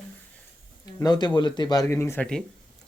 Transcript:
नव्हते बोलत ते बार्गेनिंगसाठी.